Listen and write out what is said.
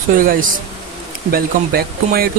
So guys, welcome back to my YouTube.